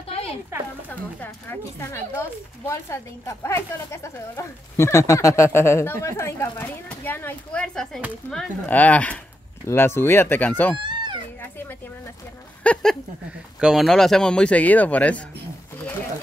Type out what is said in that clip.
Todavía. Vamos a mostrar. Aquí están las dos bolsas de Incaparina. Ay, solo que esta se dobló. Dos bolsas de Incaparina. Ya no hay fuerzas en mis manos. Ah, la subida te cansó. Sí, así me tiemblan las piernas. Como no lo hacemos muy seguido, por eso. Sí.